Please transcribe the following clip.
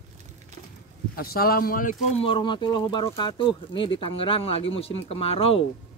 Assalamualaikum warahmatullahi wabarakatuh. Nih di Tangerang lagi musim kemarau.